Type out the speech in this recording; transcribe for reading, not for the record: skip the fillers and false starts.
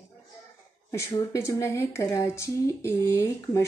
मशहूर पे जुमला है, कराची एक।